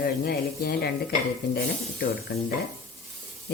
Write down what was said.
കഴിഞ്ഞ് അതിലേക്ക് ഞാൻ 2 കരിവേപ്പിന്റെ ഇല ഇട്ട് കൊടുക്കുന്നുണ്ട്.